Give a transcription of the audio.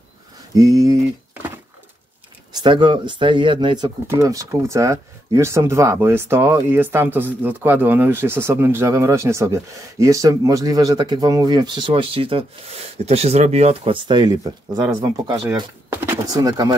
I z tej jednej, co kupiłem w szkółce, już są dwa, bo jest to i jest tamto z odkładu, ono już jest osobnym drzewem, rośnie sobie. I jeszcze możliwe, że tak jak wam mówiłem, w przyszłości to się zrobi odkład z tej lipy. To zaraz wam pokażę, jak odsunę kamerę.